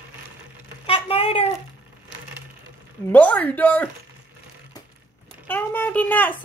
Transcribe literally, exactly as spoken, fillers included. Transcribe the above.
At murder. Murder! Elmo did not.